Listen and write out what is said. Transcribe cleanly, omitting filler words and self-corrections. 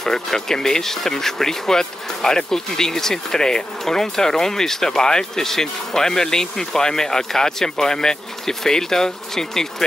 Völker, gemäß dem Sprichwort, aller guten Dinge sind drei. Und rundherum ist der Wald, es sind Bäume, Lindenbäume, Akazienbäume, die Felder sind nicht